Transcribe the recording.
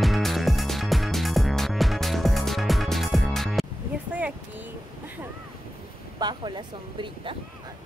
Ya estoy aquí bajo la sombrita.